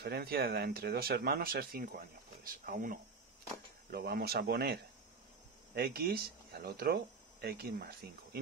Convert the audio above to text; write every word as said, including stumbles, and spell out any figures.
Diferencia de edad entre dos hermanos es cinco años. Pues a uno lo vamos a poner X y al otro X más cinco.